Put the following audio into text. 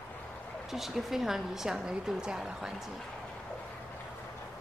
这是一个非常理想的一个度假的环境。